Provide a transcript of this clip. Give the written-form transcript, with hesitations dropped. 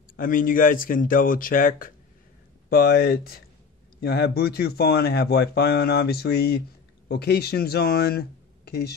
I mean, you guys can double check, but you know, I have Bluetooth on, I have Wi-Fi on, obviously, locations on,